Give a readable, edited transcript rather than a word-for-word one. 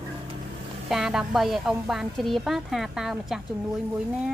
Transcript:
ចាដើម្បីឲ្យអ៊ំបានជ្រាបថាតើម្ចាស់ជំនួយមួយណា។